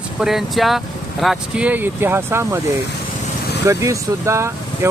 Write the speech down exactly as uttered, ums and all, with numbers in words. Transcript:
आजपर्यंतच्या राजकीय इतिहासामध्ये कधीसुद्धा.